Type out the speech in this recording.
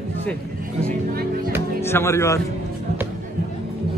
Sì, così. Siamo arrivati.